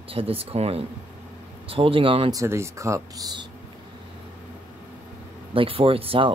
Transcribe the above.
to this coin. It's holding on to these cups. Like for itself.